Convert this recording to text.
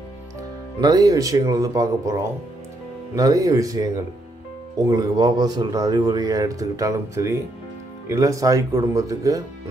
நிறைய விஷயங்கள் வந்து பார்க்க போகிறோம். நிறைய விஷயங்கள் உங்களுக்கு பாபா சொல்கிற அறிவுரையாக எடுத்துக்கிட்டாலும் சரி, இல்லை சாய் குடும்பத்துக்கு.